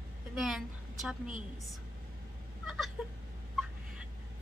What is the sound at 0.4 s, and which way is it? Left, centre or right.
Speech, centre.